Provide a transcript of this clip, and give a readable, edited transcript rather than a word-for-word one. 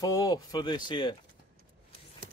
4 for this year.